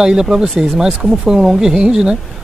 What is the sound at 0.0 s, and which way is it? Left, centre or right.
Speech, centre.